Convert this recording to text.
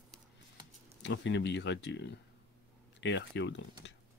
Amphinobi radieux. Et Archéodong.